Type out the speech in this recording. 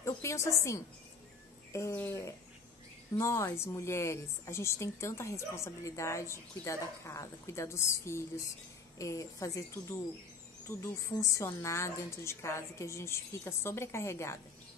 Eu penso assim, nós, mulheres, a gente tem tanta responsabilidade, cuidar da casa, cuidar dos filhos, fazer tudo funcionar dentro de casa, que a gente fica sobrecarregada.